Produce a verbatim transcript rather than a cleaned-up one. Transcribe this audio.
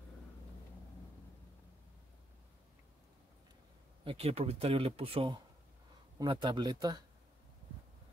Aquí el propietario le puso una tableta.